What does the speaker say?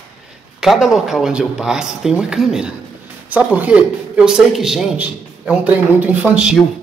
Cada local onde eu passo tem uma câmera. Sabe por quê? Eu sei que gente é um trem muito infantil.